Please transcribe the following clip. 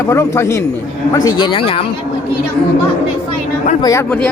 พัดลมทอหินนี่ มันสิเย็นหยังหยำ พื้นที่เดี๋ยวหมู่บ่ได้ใส่นะ มันประหยัดพื้นที่